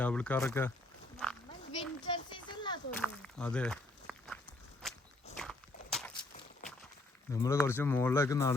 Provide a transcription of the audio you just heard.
Cable കാറൊക്കെ. Winter സീസണിലാ തോന്നുന്നു. അതെ, നമ്മൾ കുറച്ച് മുകളിലേക്ക്.